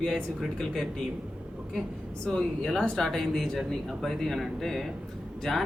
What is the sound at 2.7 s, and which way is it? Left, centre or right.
Speech, centre.